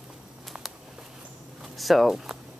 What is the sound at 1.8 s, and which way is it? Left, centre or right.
Speech, centre.